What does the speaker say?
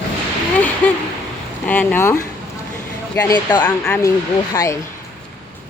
Ano? Ganito ang aming buhay.